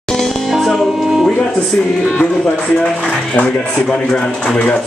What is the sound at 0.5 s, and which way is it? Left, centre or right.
Music, centre.